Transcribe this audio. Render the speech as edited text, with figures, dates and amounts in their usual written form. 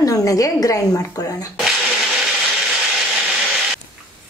ನುಣ್ಣಗೆ ಗ್ರೈಂಡ್ ಮಾಡ್ಕೊಳ್ಳೋಣ.